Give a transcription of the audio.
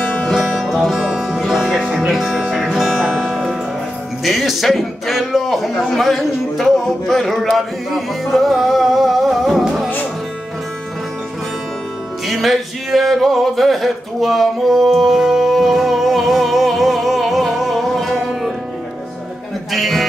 Dicen que los momentos, pero la vida, y me llevo de tu amor.